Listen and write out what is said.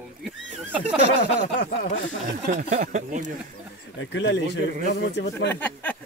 Блогер. Көл әле еще. Язмыл тип отмай.